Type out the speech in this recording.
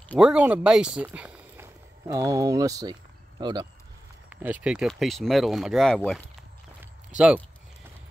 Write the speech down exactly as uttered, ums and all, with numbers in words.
We're gonna base it on, let's see, hold on. I just picked up a piece of metal in my driveway. So,